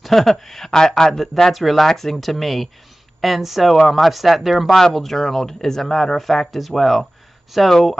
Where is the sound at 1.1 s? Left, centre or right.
Centre.